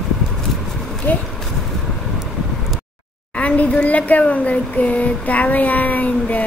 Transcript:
okay, and இது உள்ளக்க உங்களுக்கு தேவையான இந்த